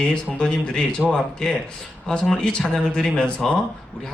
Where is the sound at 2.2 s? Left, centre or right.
Centre.